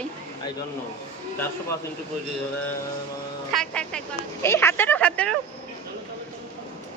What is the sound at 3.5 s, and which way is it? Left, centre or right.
Speech, centre.